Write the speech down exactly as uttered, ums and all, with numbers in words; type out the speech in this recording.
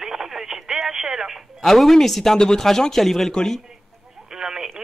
Ici, vous êtes chez D H L. Hein. Ah oui, oui, mais c'est un de votre agent qui a livré le colis. Non mais...